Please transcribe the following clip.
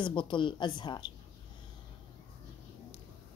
يزبط الأزهار.